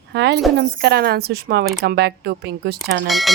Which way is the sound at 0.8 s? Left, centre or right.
Right.